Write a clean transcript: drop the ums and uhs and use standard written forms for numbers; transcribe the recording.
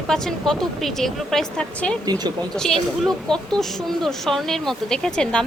পাচ্ছেন কত প্রিটি, এগুলো প্রাইস থাকছে 350। চেনগুলো কত সুন্দর স্বর্ণের মতো, দেখেছেন? দাম।